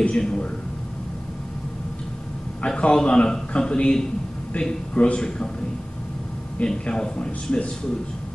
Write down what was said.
In order. I called on a company, big grocery company in California, Smith's Foods.